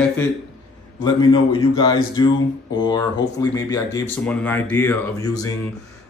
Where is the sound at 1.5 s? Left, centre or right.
Centre.